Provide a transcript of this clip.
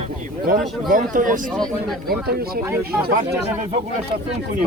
WOM to jest jakieś. Patrzcie, że wy w ogóle szacunku nie